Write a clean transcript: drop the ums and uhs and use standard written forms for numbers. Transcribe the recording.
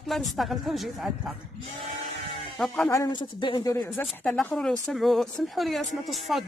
طلع استغلتها وجيت عندها. بقى معنا المتتبعين ديالي العزاز حتى الآخر، ولو سمحوا لي سمعتوا الصوت.